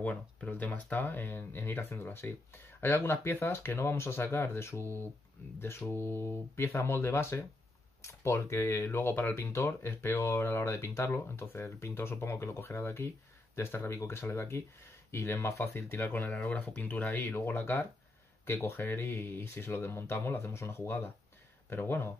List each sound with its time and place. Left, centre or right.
0.0 s speech: centre